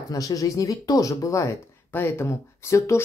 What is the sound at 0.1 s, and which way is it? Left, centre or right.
Speech, left.